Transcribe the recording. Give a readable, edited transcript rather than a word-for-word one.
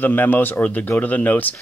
The memos or go to the notes.